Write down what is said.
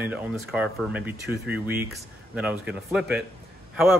To own this car for maybe 2-3 weeks, and then I was gonna flip it. However,